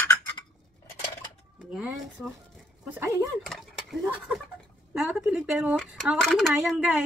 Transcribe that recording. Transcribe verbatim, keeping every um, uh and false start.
Ayan. So, ay, ayan. Hala. Nakakakilig pero nakakapanghinayang, guys.